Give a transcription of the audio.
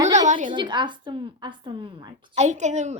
Da var ya. Küçücük astımım var. Küçük. Ayıp demem.